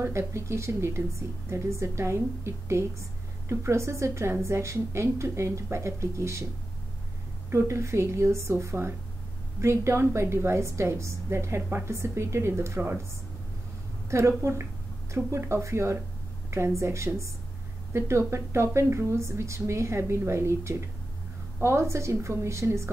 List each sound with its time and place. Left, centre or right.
0.3 s a woman's voice: right
7.5 s a woman's voice: right
14.1 s a woman's voice: right